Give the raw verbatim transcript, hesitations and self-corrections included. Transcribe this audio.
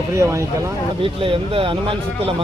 ஃப்ரீயாக வாங்கிக்கலாம். வீட்டில் எந்த அனுமான் சுற்றுல.